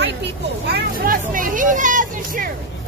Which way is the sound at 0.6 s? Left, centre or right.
Right.